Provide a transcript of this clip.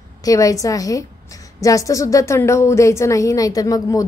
ठेवायचं आहे. जास्तसुद्धा थंड होऊ द्यायचं नाही, नाहीतर मग.